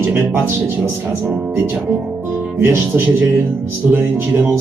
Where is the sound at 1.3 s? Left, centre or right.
Centre.